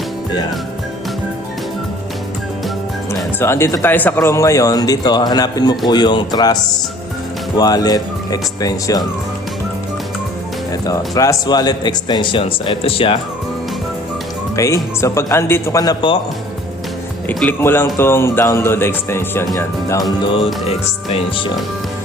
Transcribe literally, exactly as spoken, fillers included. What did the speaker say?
Ayan. Ayan. So, andito tayo sa Chrome ngayon. Dito, hanapin mo po yung Trust Wallet Extension. Ito, Trust Wallet Extension. So, ito siya. Okay? So, pag andito ka na po, i-click mo lang tong download extension yan. Download extension.